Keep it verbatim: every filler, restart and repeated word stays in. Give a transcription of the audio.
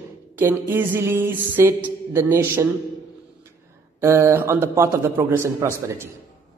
can easily set the nation uh, on the path of the progress and prosperity.